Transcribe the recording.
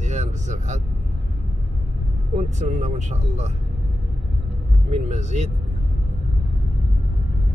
مزيان بزاف عاد، ونتمنى ان شاء الله من مزيد.